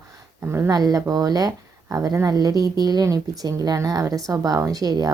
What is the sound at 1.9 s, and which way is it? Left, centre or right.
Speech, right.